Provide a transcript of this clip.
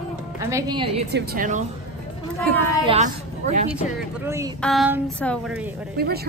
I'm making a YouTube channel. Oh my gosh. Yeah. We're featured, literally. So what are we? We were